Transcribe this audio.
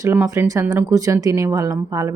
మా ఫ్రెండ్స్ అందరం కూర్చొని తినేవాళ్ళం పాల.